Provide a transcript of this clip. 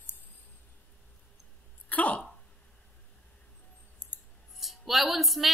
Cool. Well, I wouldn't smash.